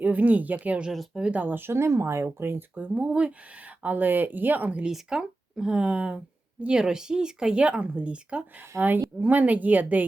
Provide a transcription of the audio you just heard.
В ній, як я вже розповідала, що немає української мови, але є англійська, є російська, є англійська. В мене є деякі.